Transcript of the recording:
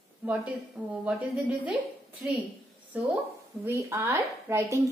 What is the digit? 3. So we are writing